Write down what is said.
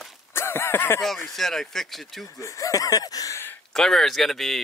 You probably said I fixed it too good. Clever is going to be